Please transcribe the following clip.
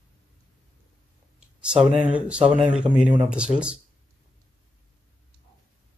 7 9 will come any one of the cells.